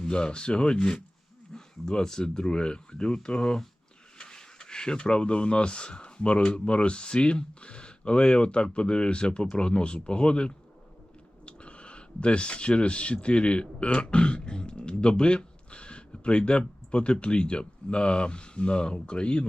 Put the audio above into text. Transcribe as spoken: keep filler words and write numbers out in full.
Да, сьогодні двадцять друге лютого. Ще, правда, у нас моро- морозці, але я отак подивився по прогнозу погоди. Десь через чотири доби прийде потепління на, на Україну.